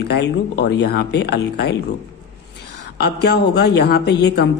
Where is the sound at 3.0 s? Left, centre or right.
Left.